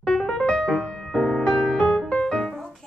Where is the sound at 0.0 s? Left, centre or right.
Centre.